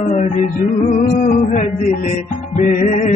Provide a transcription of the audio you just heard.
आरज़ू है दिले बे।